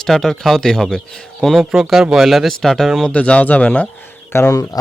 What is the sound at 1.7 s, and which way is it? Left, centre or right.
Speech, centre.